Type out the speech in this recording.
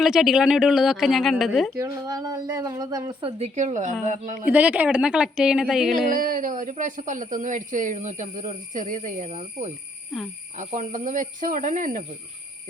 ചെടികളാണ് ഇവിടെ ഉള്ളതൊക്കെ ഞാൻ കണ്ടത്. ഉള്ളതാണല്ലേ നമ്മൾ ശ്രദ്ധിക്കുള്ളൂ. അത് കാരണമാണ്. ഇതൊക്കെ എവിടെ നിന്നാണ് കളക്ട് ചെയ്യണ തൈകള്? ഞങ്ങള് ഒരു പ്രാവശ്യം കൊല്ലത്തുനിന്ന് മേടിച്ച് 750 രൂപ കൊടുത്ത് ചെറിയ തയ്യായിരുന്നു, അത് പോയി. ആ കൊണ്ടുവന്ന് വെച്ച ഉടനെ തന്നെ പോയി.